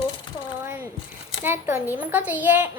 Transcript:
ทุกคนหน้าตัวนี้มันก็จะแยก